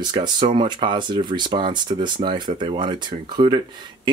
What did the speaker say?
Just got so much positive response to this knife that they wanted to include it.